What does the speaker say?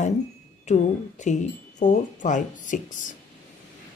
1 2 3 4 5 6.